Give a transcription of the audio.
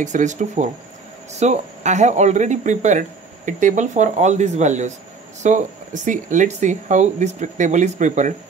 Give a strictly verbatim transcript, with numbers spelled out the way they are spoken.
X raised to four. So I have already prepared a table for all these values. So see, let's see how this table is prepared.